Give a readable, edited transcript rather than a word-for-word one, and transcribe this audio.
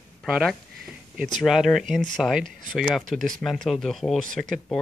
product. It's rather inside, so you have to dismantle the whole circuit board.